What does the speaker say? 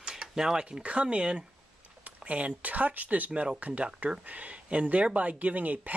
Now I can come in and touch this metal conductor and thereby giving a